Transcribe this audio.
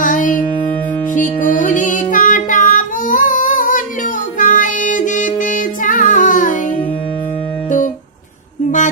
শিকলি কাটা মন লুকায়ে যেতে চায়। তো।